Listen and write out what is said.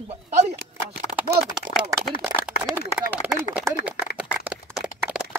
तालियां, बहुत बढ़िया, शाबाश, very good, very good, शाबाश, very good, very good.